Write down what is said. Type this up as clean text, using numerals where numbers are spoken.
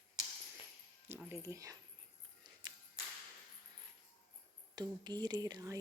ನೋಡಿ ಇಲ್ಲಿ. ತೂಗಿರಿ.